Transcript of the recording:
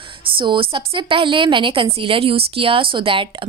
सो सबसे पहले मैंने कंसीलर यूज़ किया सो that.